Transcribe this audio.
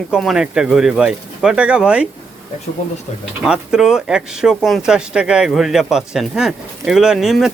Common একটা ঘড়ি ভাই। কয় টাকা ভাই? 150 টাকা। মাত্র 150 টাকায় ঘড়িটা পাচ্ছেন। হ্যাঁ, এগুলো নিম্ন।